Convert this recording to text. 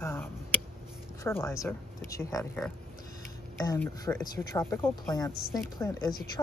fertilizer that she had here. And it's for tropical plants. Snakeplant is a